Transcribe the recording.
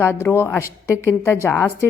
ಆದರೂ ಅಷ್ಟಕ್ಕಿಂತ ಜಾಸ್ತಿ.